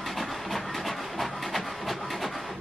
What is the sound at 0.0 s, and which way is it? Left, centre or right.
Printer, centre.